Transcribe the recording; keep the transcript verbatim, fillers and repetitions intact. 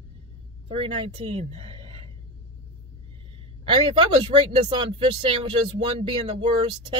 three nineteen. I mean, if I was rating this on fish sandwiches, one being the worst, ten.